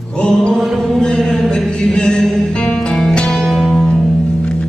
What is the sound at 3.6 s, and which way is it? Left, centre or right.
Music, centre.